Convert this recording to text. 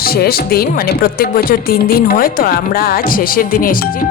শেষ দিন, মানে প্রত্যেক বছর 3 দিন হয়, তো আমরা আজ শেষের দিনে এসেছি।